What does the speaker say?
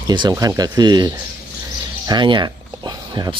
ที่สำคัญก็คือ หายาก นะครับ